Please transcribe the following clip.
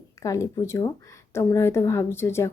কালী পুজো। তোমরা হয়তো ভাবছো যে।